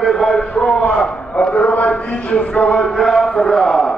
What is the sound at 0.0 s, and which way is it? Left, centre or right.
Speech, centre.